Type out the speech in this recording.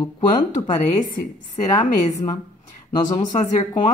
quanto para esse, será a mesma. Nós vamos fazer com